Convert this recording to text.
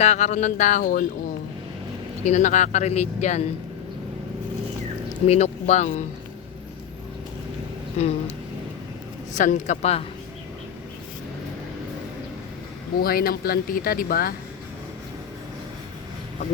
Nagkakaroon ng dahon, oh. Hindi na nakaka-relate dyan. Minukbang. San ka pa? Buhay ng plantita, di ba? Pag